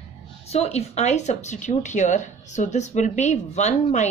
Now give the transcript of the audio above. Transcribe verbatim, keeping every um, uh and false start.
So if I substitute here, so this will be one minus.